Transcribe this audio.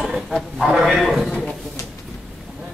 আমরা বের করেছি।